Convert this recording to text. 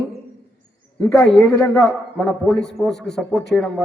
ఇంకా ఏ విధంగా మన పోలీస్ ఫోర్స్కి సపోర్ట్ చేయడం.